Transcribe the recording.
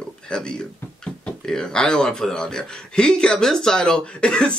Heavy. Yeah, I didn't want to put it on there. He kept his title.